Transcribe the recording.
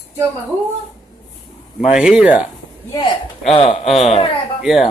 Joe Mahua? Mahida. Yeah. Yeah.